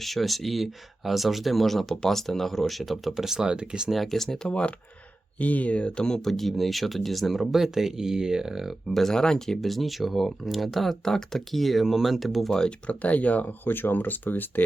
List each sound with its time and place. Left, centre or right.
0.0 s speech: centre
3.9 s speech: centre
4.4 s speech: centre
5.4 s speech: left; by 8.7 s centre
8.9 s speech: centre
12.5 s speech: centre
12.9 s speech: left
13.7 s speech: left